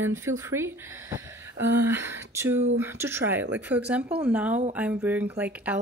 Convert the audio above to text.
And feel free to try. Like for example, now I'm wearing like